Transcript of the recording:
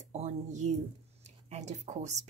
on you. And of course,